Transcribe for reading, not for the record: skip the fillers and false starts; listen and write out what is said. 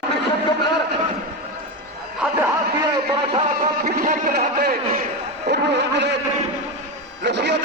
হাতে হাত দিয়ে বড় সাহেব হাতে হুজুরের।